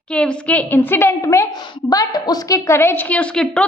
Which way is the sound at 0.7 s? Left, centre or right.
Left.